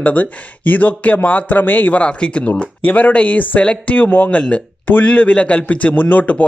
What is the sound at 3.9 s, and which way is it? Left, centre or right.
A man's voice, left.